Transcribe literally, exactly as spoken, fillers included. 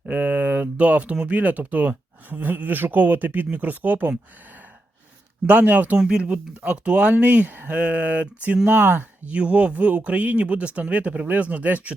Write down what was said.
е, до автомобіля, тобто вишуковувати під мікроскопом. Даний автомобіль буде актуальний. Е, Ціна його в Україні буде становити приблизно десь.